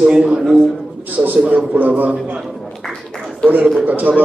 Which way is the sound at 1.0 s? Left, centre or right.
Right.